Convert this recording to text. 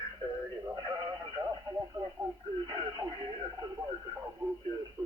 Nie wiem, teraz podam raport, czy później, ST2, STV w grupie.